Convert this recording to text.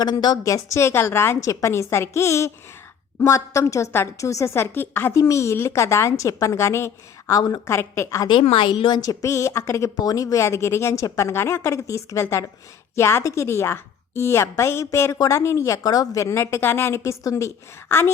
ఎక్కడుందో గెస్ చేయగలరా అని చెప్పనేసరికి మొత్తం చూస్తాడు. చూసేసరికి అది మీ ఇల్లు కదా అని చెప్పాను కానీ అవును కరెక్టే అదే మా ఇల్లు అని చెప్పి అక్కడికి పోని యాదగిరి అని చెప్పాను కానీ అక్కడికి తీసుకువెళ్తాడు. యాదగిరియా, ఈ అబ్బాయి పేరు కూడా నేను ఎక్కడో విన్నట్టుగానే అనిపిస్తుంది అని.